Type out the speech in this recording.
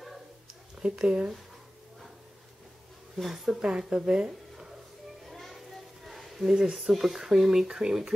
Right there. And that's the back of it. And these are super creamy, creamy, creamy.